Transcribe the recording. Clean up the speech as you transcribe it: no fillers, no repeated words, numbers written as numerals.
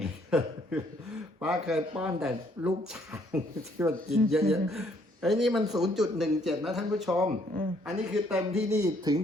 ป้าเคยป้อนแต่ลูกช้างที่มันกินเยอะๆไอ้นี่มัน 0.17 นะท่านผู้ชม อันนี้คือเต็มที่นี่ถึง